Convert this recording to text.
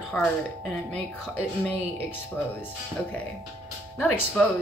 Heart, and it may expose. Okay. Not expose.